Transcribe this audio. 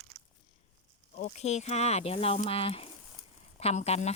โอเคค่ะ เดี๋ยวเรามา ทำกันนะ